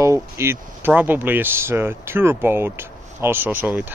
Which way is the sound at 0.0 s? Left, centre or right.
Centre.